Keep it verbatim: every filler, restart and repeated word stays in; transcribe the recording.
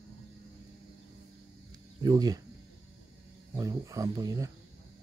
여기 어, 안 보이네.